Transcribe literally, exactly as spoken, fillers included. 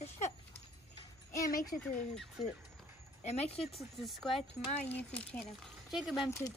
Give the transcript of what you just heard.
And make sure to, to and make sure to subscribe to my YouTube channel, Jacob M two.